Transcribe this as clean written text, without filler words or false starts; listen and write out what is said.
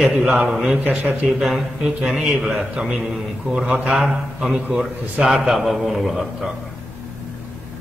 Egyedülálló nők esetében 50 év lett a minimum korhatár, amikor zárdába vonulhattak.